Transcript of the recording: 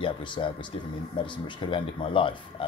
Was giving me medicine which could have ended my life.